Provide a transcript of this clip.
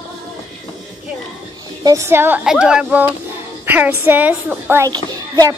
They're so adorable purses. Like, they're